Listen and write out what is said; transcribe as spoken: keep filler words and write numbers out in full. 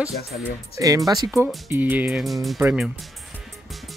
Ya salió. Sí. En básico y en premium.